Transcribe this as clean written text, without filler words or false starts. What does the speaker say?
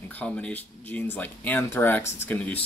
And combination genes like anthrax, it's going to do